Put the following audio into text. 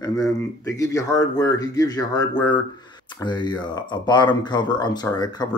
And then they give you hardware. He gives you hardware, a bottom cover. I'm sorry, a cover.